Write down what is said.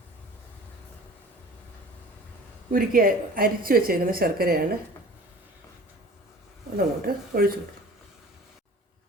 ഉരുക്കി അരിച്ച് വെച്ചേക്കുന്ന ശർക്കരയാണ്, അതങ്ങോട്ട് ഒഴിച്ചു കൊടുക്കും.